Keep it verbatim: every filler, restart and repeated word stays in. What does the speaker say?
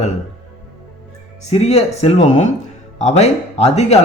சிறிய செல்வமும் அவை அதிக.